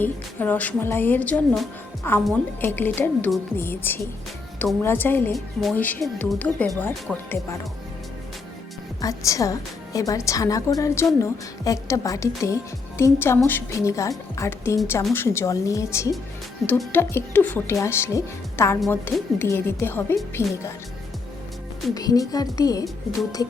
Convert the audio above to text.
রসমালাইয়ের জন্য আমুল 1 লিটার দুধ নিয়েছি। তোমরা চাইলে মহিষের দুধও ব্যবহার করতে পারো। আচ্ছা, এবার ছানা করার জন্য একটা বাটিতে 3 চামচ ভিনেগার আর 3 চামচ জল নিয়েছি। দুধটা একটু ফুটে আসলে তার মধ্যে দিয়ে দিতে হবে ভিনেগার। ভিনেগার দিয়ে 2 থেকে